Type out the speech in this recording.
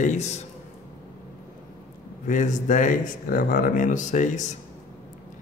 6 vezes 10 elevado a menos 6.